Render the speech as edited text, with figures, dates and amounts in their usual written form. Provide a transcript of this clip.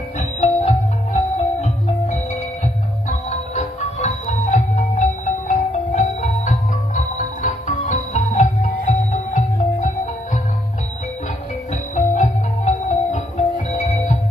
(no speech)